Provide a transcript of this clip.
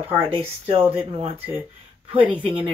Part, they still didn't want to put anything in there.